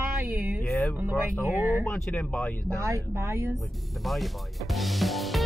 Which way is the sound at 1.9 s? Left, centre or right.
Left.